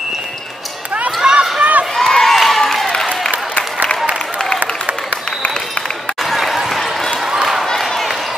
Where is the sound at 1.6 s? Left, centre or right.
Right.